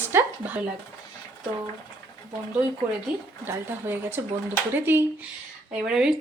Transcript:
ভালো লাগে। তো বন্ধই করে দিই, ডালটা হয়ে গেছে, বন্ধ করে দিই। এবারে আমি।